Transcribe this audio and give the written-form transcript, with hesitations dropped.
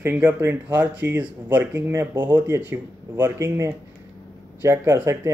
Fingerprint हर चीज़ working में, बहुत ही अच्छी वर्किंग में, चेक कर सकते हैं।